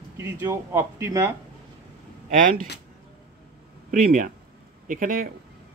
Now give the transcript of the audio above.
ক্রিজো Optima and প্রিমিয়া। এখানে।